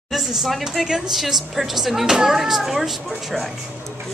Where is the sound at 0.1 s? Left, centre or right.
Centre.